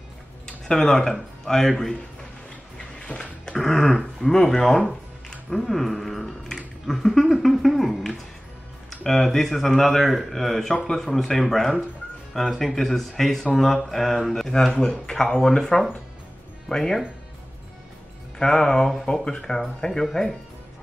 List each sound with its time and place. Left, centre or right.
0.5 s speech: centre
3.1 s a sound: left
3.5 s speech: centre
18.4 s speech: centre